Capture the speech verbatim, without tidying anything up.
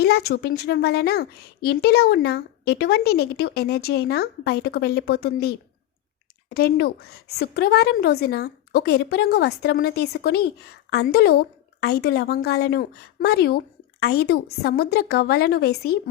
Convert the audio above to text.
ఇలా చూపించడం వలన ఇంటిలో ఉన్న ఎటువంటి నెగిటివ్ ఎనర్జీ అయినా బయటకు వెళ్ళిపోతుంది. రెండు, శుక్రవారం రోజున ఒక ఎరుపు రంగు వస్త్రమును తీసుకుని అందులో ఐదు లవంగాలను మరియు ఐదు సముద్ర గవ్వలను వేసి.